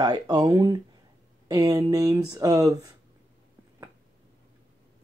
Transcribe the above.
I own and names of.